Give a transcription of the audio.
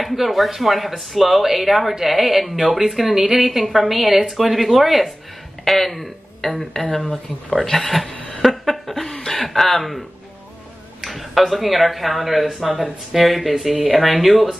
I can go to work tomorrow and have a slow 8-hour day and nobody's gonna need anything from me and it's going to be glorious. And I'm looking forward to that. I was looking at our calendar this month and it's very busy, and I knew it was